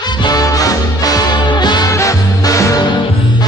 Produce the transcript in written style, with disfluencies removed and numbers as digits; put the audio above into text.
(no speech)